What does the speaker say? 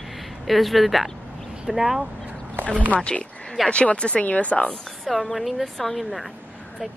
It was really bad. But now I'm with Machi. Yeah. And she wants to sing you a song. So I'm learning this song in math. It's like,